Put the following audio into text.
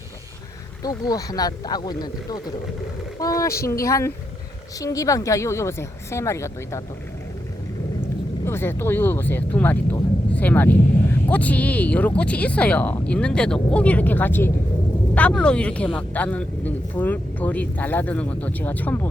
또 그 하나 따고 있는데 또 들어. 와, 신기한 신기방기야. 요 보세요. 세 마리가 또 있다 또. 요 보세요. 또 요 보세요. 두 마리 또 세 마리. 꽃이 여러 꽃이 있어요. 있는데도 꼭 이렇게 같이 더블로 이렇게 막 따는 벌이 달라드는 건 또 제가 처음.